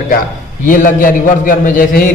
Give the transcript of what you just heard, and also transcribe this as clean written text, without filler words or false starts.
का। ये लग गया रिवर्स गियर में। जैसे ही।